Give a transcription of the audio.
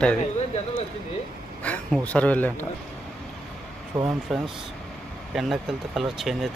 ఇది ఊసరవెల్లి అంట. చూడండి ఫ్రెండ్స్, ఎండకి వెళ్తే కలర్ చేంజ్ అవుతుంది.